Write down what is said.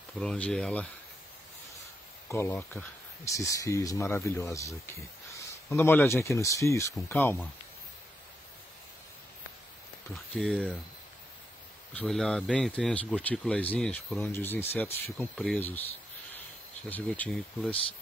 Por onde ela coloca esses fios maravilhosos aqui. Vamos dar uma olhadinha aqui nos fios com calma, porque se olhar bem, tem as gotículazinhas por onde os insetos ficam presos. Se essas gotículas